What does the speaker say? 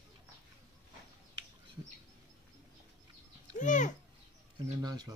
That's it. And they're nice.